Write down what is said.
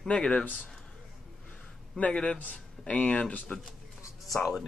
Negatives, negatives, and just the solid.